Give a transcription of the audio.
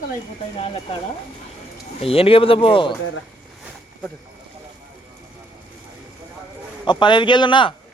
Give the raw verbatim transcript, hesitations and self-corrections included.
ఏంటికి అయిపోతే పో. ఓ పదహైదు కేజీలు అన్నా.